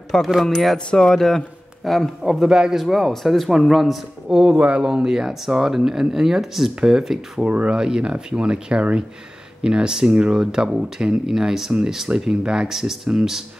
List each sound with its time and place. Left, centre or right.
0.1 s speech: centre
0.5 s speech: centre
2.2 s speech: centre
4.6 s speech: right
4.8 s speech: centre
7.4 s speech: right
7.7 s speech: right
12.6 s speech: centre